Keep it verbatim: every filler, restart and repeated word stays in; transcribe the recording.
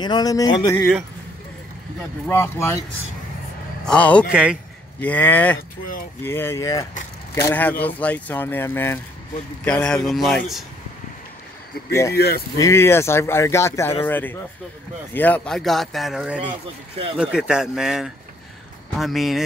You know what I mean? Under here, you got the rock lights. Oh, okay. Yeah. twelve. Yeah, yeah. Gotta have You know. those lights on there, man. Gotta have them lights. The B D S, bro. B D S, I, I got that the best, already. The best of the best. Yep, I got that already. Like Look at that, man. I mean,